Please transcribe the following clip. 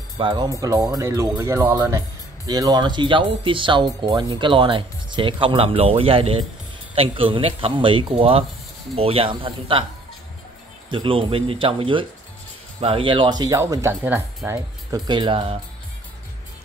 Và có một cái lỗ để luồn cái dây loa lên này. Dây loa nó sẽ giấu phía sau của những cái loa này, sẽ không làm lộ cái dây để tăng cường nét thẩm mỹ của bộ dàn âm thanh chúng ta. Được luồn bên trong bên dưới và cái dây loa sẽ giấu bên cạnh thế này. Đấy, cực kỳ là.